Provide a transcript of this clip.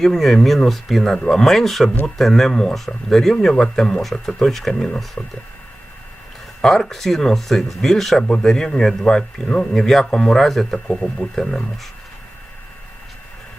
Дорівнює мінус π на 2. Менше бути не може. Дорівнювати може. Це точка мінус 1. Арксинус х більше або дорівнює 2π. Ну, ні в якому разі такого бути не може.